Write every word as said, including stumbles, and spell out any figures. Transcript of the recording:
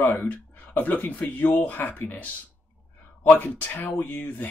Road of looking for your happiness, I can tell you this.